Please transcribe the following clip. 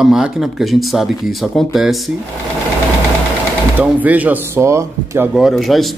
Máquina, porque a gente sabe que isso acontece. Então veja só que agora eu já estou